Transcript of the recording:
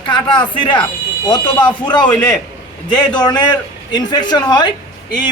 কাটা সিরা অথবা ফুরা হইলে যে ধরনের ইনফেকশন হয়, এই।